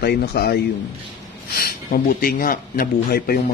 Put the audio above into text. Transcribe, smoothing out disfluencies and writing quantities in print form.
Na kaayo. Mabuti nga, nabuhay pa yung